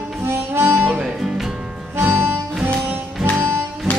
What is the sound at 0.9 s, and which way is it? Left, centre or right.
Music, centre.